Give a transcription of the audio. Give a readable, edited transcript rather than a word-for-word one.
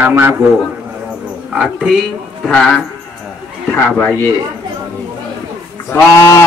Namago. Atthi tha thabaye.